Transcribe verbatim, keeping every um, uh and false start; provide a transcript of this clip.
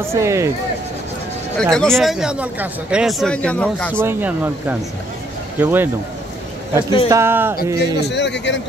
Se El que no sueña no alcanza. El que no sueña, Eso, el que no, no alcanza. Sueña no alcanza. Qué bueno. Aquí Este, está. Aquí hay una señora que quieren.